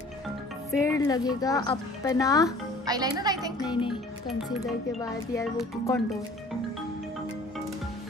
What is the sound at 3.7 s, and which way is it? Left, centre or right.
Speech, centre.